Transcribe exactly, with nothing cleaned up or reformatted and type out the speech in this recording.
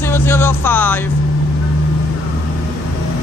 Zero zero five.